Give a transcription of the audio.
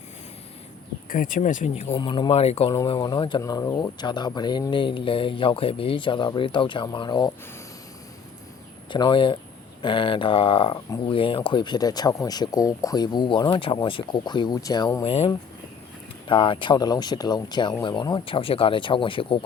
ကဲချစ်မဲ့ဆွေညီကိုမောင်နှမတွေအကုန်လုံးပဲပေါ့နော်ကျွန်တော်တို့ကြာသပတေးနေ့လည်းရောက်ခဲ့ပြီ။ကြာသပတေးသောကြာမှာတော့ကျွန်တော်ရဲ့အဲဒါမူရင်းအခွေဖြစ်တဲ့6ခွန်89ခွေဘူးပေါ့နော်6ခွန်89ခွေဘူးကြံအောင်မယ်ဒါ6တလုံး8တလုံးကြံအောင်မယ်ပေါ့နော်6 8ကလည်း6ခွန်89။